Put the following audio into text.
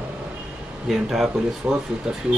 The entire police force with a few